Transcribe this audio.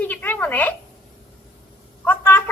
이기 때문에 껐다.